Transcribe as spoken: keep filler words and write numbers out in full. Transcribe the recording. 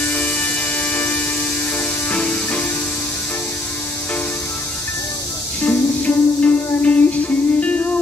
十生何年十六。